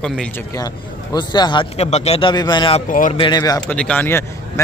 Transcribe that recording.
को मिल चुके हैं। उससे हट के बाकायदा भी मैंने आपको और भेड़ें भी आपको दिखानी है। मैं।